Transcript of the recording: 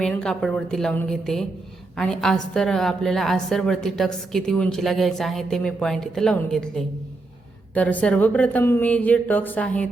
Main कापडवरती लावून घेते आणि अस्तर आपल्याला अस्तरवरती टक्स किती उंचीला घ्यायचा आहे ते मी पॉईंट इथं लावून घेतले. तर सर्वप्रथम मी जे टक्स आहे.